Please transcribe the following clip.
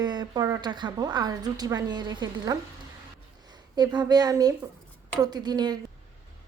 পরোটা খাবো, আর রুটি বানিয়ে রেখে দিলাম। এভাবে আমি প্রতিদিনের।